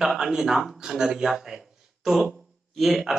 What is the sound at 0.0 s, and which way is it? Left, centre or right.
A man's voice, centre.